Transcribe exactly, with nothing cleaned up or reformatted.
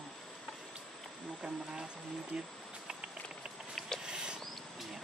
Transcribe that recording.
យកកាមេរ៉ាសុំទៀត។